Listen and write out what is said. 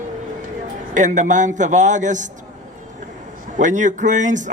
In the month of August, when Ukraine's